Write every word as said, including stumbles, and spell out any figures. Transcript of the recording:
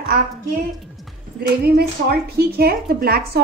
आपके ग्रेवी में सॉल्ट ठीक है तो ब्लैक सॉल्ट।